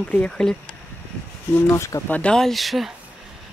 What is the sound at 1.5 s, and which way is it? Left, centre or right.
Speech, left.